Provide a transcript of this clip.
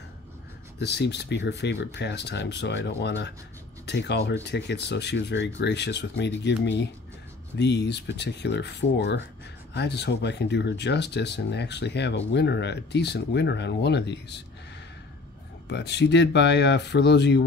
This seems to be her favorite pastime, so I don't want to take all her tickets, so she was very gracious with me to give me these particular four. I just hope I can do her justice and actually have a winner, a decent winner on one of these. But she did buy, for those of you